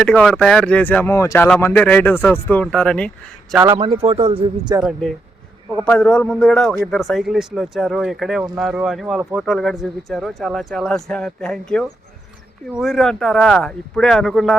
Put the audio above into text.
ఒకటి తయారు చేశాము. చాలామంది రైడర్స్ వస్తూ ఉంటారని చాలామంది ఫోటోలు చూపించారండి. ఒక 10 రోజుల ముందు కూడా ఒక ఇద్దరు సైకిలిస్టులు వచ్చారు, ఇక్కడే ఉన్నారు అని వాళ్ళ ఫోటోలు కూడా చూపించారు. చాలా చాలా thank you. ఈ ఊరు అంటారా, ఇప్పుడే అనుకున్నారు.